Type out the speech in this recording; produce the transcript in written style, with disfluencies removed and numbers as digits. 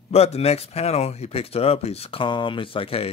But the next panel, he picks her up. He's calm. He's like, hey,